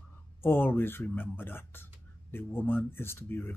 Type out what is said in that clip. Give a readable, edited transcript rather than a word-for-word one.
Always remember that. The woman is to be revered.